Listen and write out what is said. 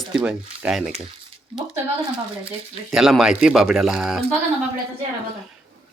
ती बाई काय नाही काय. बघतोय बघा ना बाबड्याचं एक्सप्रेशन. त्याला माहिती बाबड्याला. पण बघा ना बाबड्याचा चेहरा बघा.